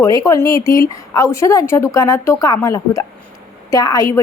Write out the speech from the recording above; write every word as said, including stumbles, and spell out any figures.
गोळे कॉलनी येथील औषधांच्या दुकानात तो कामाला होता. त्या आई.